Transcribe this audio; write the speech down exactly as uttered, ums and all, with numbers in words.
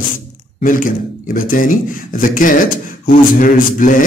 ملكنا. يبقى تاني، the cat whose hair is black.